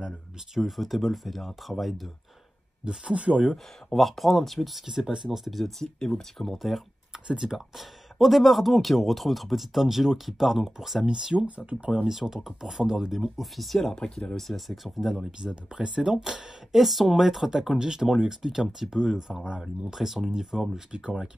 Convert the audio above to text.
Le studio Ufotable fait un travail de fou furieux. On va reprendre un petit peu tout ce qui s'est passé dans cet épisode-ci et vos petits commentaires. C'est y part. On démarre donc et on retrouve notre petit Tanjiro qui part donc pour sa mission, sa toute première mission en tant que pourfendeur de démons officiel, après qu'il ait réussi la sélection finale dans l'épisode précédent. Et son maître Takonji justement lui explique un petit peu, enfin voilà, lui montrer son uniforme, lui explique comment qu'il